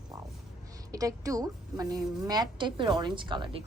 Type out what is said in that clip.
Wow, এটা একটু মানে ম্যাট টাইপের অরেঞ্জ কালার। দেখুন।